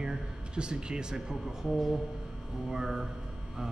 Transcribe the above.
Here, just in case I poke a hole or